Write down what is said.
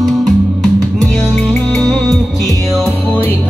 Những chiều vui.